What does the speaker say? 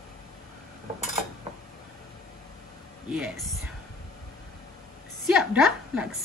Yes. Siap dah laksa.